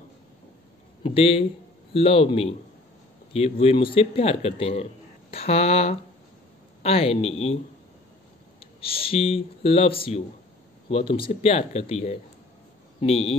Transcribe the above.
They love me, ये वे मुझसे प्यार करते हैं। 他爱你, she loves you, वह तुमसे प्यार करती है। 你।